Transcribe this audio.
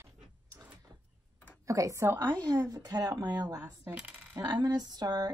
Okay, so I have cut out my elastic, and I'm going to start.